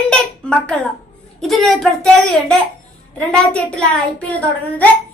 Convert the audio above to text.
Brendon McCullum. ഇതിനൊരു പ്രത്യേകതയുണ്ട്. 2008 IPL തുടങ്ങുന്നത്.